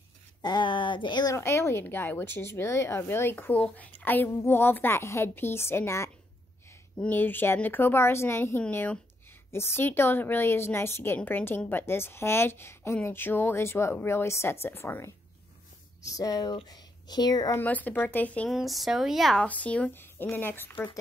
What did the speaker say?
The little alien guy, which is really a really cool. I love that headpiece and that new gem. The crowbar isn't anything new. The suit, though, really is nice to get in printing, but this head and the jewel is what really sets it for me. So here are most of the birthday things. So yeah, I'll see you in the next birthday.